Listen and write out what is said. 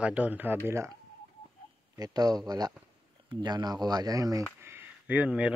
Doon sa kabila. Ito, wala. Hindi ako nakakuha dyan. May, ayun, meron.